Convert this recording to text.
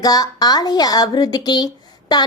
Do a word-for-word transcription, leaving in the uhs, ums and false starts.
ఆలయ అభివృద్ధికి తాను.